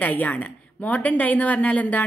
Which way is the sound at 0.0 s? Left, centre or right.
Left.